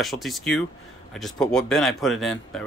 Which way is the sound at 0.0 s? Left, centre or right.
Centre.